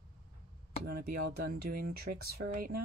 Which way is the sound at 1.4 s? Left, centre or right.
Right.